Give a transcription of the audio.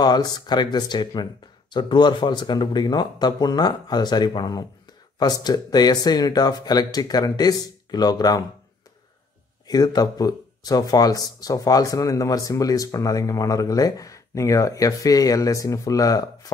False, correct the statement. So true or false கண்டுபிடிக்கணும். தப்புன்னா அதை சரி பண்ணணும். First, the SI unit of electric current is kilogram. இது தப்பு. So false. So ஃபால்ஸ்னு இந்த மாதிரி சிம்பிள் யூஸ் பண்ணாதீங்க மாணவர்களே. நீங்கள் எஃப்ஏஎல்எஸ்ன்னு ஃபுல்லாக.